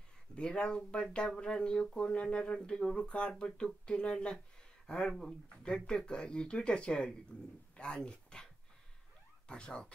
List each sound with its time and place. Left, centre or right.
0.4 s speech: centre
9.5 s speech: centre